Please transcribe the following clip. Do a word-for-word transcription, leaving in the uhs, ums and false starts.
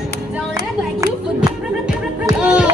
Don't act like you forgot.